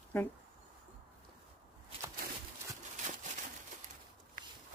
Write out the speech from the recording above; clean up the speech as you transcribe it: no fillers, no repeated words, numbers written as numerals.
And.